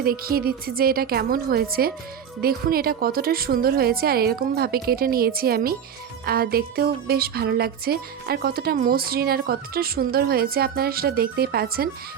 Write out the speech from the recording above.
দেখিয়ে দিচ্ছি যে এটা কেমন হয়েছে। দেখুন এটা কতটা সুন্দর হয়েছে। আর এরকমভাবে কেটে নিয়েছি আমি, দেখতেও বেশ ভালো লাগছে। আর কতটা মসৃণ আর কতটা সুন্দর হয়েছে আপনারা সেটা দেখতেই পাচ্ছেন।